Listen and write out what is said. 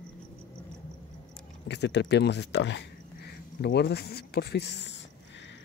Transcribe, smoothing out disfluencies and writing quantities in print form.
Este tripié es más estable. Lo guardas, porfis.